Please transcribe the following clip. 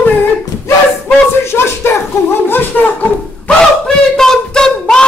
Nee, jetzt muss ich eine Stärkung haben, eine Stärkung. Hoppli, Tante.